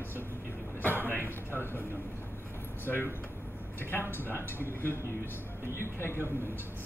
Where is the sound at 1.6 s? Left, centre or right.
Left.